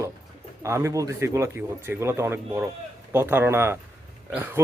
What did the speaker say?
আমি বলতেছি এগুলো কি হচ্ছে, এগুলো তো অনেক বড় প্রতারণা।